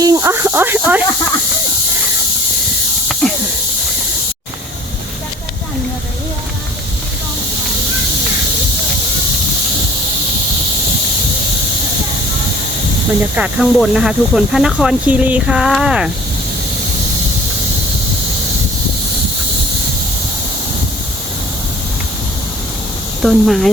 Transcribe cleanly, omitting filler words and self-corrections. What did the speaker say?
งโอ๊ยโอ๊ยโอ๊ย บรรยากาศข้างบนนะคะ ทุกคนพระนครคีรีค่ะ ต้นไม้